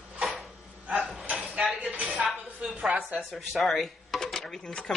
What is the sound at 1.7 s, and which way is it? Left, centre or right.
A woman's voice, right.